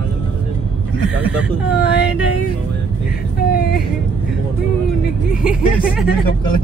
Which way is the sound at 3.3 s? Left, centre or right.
Left.